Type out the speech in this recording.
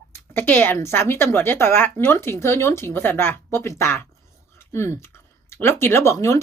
แต่แกอันสามีตำรวจยายต่อยว่าโยนทิ้งเธอโยนทิ้งว่าซั่นว่าบ่เป็นตา แล้วกินแล้วบอกโยน